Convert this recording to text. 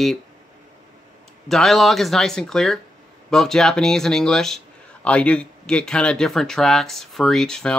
The dialogue is nice and clear, both Japanese and English. You do get kind of different tracks for each film.